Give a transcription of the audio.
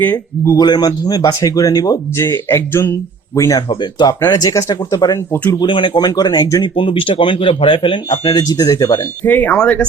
গুগলের মাধ্যমে বাছাই করে নিব যে একজন উইনার হবে। তো আপনারা যে কাজটা করতে পারেন, প্রচুর পরিমাণে কমেন্ট করেন, একজনই 15-20টা কমেন্ট করে ভরায় ফেলেন, আপনারা জিতে যেতে পারেন। এই আমাদের কাছে।